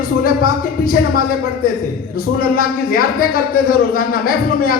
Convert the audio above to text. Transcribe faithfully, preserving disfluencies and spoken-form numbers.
रसूल पाक के पीछे नमाजें पढ़ते थे, रसूल अल्लाह की ज़ियारतें करते थे, रोज़ाना महफिलों में।